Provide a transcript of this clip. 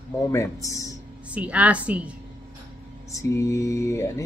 Moments. Si Asi. Si, ano.